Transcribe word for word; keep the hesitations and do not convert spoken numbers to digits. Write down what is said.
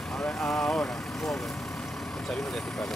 A ver, ahora, molt bé. Xavi no té.